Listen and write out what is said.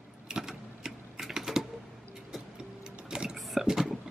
So cool.